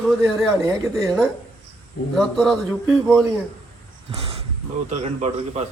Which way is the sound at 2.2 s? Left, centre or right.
Centre.